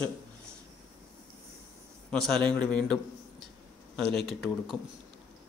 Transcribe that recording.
മസാലയും കൂടി വീണ്ടും അതിലേക്ക് ഇട്ട് കൊടുക്കും.